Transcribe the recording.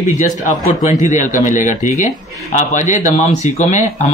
भी जस्ट आपको 20 रियाल का मिलेगा, ठीक है। आप आ जाए दमाम सीको में।